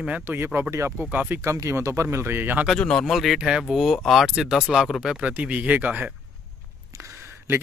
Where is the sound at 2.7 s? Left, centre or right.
Centre.